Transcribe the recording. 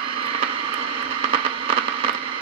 (no speech)